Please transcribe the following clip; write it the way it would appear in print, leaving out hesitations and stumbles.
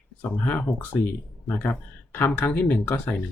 2564 นะครับทำครั้งที่ 1 ก็ใส่